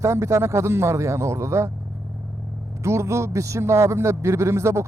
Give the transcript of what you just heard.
Bir tane kadın vardı yani orada da. Durdu. Biz şimdi abimle birbirimize bakıyoruz.